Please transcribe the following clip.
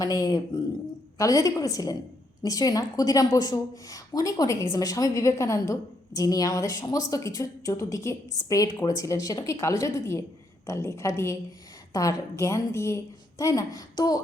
মানে কালো জাদু করেছিলেন? নিশ্চয়ই না। ক্ষুদিরাম বসু, অনেক অনেক এক্সাম্পল। স্বামী বিবেকানন্দ, যিনি আমাদের সমস্ত কিছু চতুর্দিকে স্প্রেড করেছিলেন, সেটা কি কালো জাদু দিয়ে? তার লেখা দিয়ে, তার জ্ঞান দিয়ে, তাই না? তো।